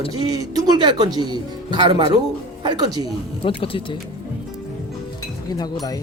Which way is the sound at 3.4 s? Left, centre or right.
Left.